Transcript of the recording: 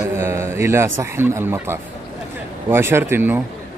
إلى صحن المطاف، وأشرت أنه.